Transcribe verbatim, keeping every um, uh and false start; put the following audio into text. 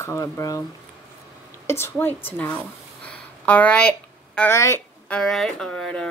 Color, bro. It's white now. Alright, alright, alright, alright, alright.